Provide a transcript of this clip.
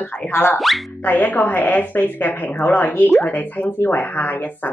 睇下啦。第一個係 Airspace 嘅平口內衣，佢哋稱之為夏日神。